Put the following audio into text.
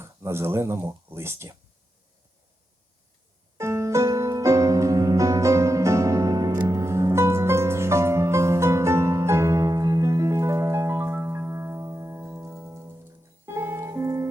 На зеленому листі.